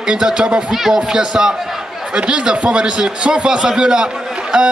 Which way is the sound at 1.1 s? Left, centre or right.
Centre.